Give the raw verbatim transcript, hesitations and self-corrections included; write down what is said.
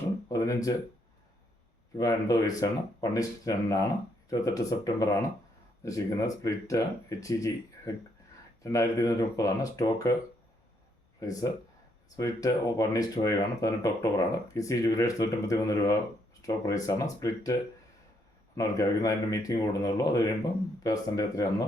പതിനഞ്ച് രൂപ എൺപത് പൈസയാണ്. One is ടെന്നാണ്. ഇരുപത്തെട്ട് സെപ്റ്റംബറാണ് ഉദ്ദേശിക്കുന്നത്. Split H E G രണ്ടായിരത്തി ഇരുന്നൂറ്റി മുപ്പതാണ് stock price. Split one is to five ആണ്. പതിനെട്ട് ഒക്ടോബറാണ്. P C jewellers നൂറ്റമ്പത്തി മൂന്ന് രൂപ സ്റ്റോക്ക് പ്രൈസാണ്. സ്പ്ലിറ്റ് പ്രഖ്യാപിക്കുന്നത്. അതിന്റെ മീറ്റിംഗ് കൂടുന്നുള്ളൂ. അത് കഴിയുമ്പം പെർസെൻറ്റ് എത്രയാണെന്ന്.